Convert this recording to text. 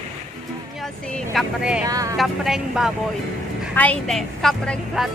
Nyo si Kapre. Kapreng baboy. Ay, hindi. Kapreng flat.